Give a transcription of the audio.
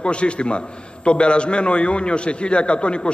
Σύστημα. Τον περασμένο Ιούνιο σε 1.120.